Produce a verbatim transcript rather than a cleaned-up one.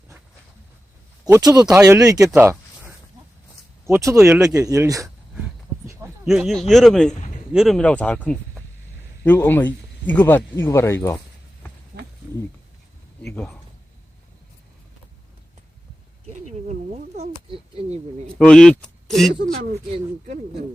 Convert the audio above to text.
고추도 다 열려 있겠다. 고추도 열려 있겠, 열려. 여, 여, 여름에, 여름이라고 잘 큰. 이거, 어머, 이- 이거 봐, 이거 봐라, 이거. 이, 이거. 깻잎 이건 물도 깻잎이네. 어, 이, 뒤, 그래서 나는 깻잎, 그런.